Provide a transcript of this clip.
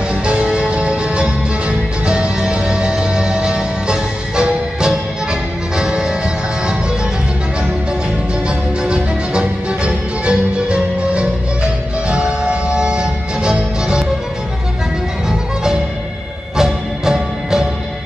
(no speech)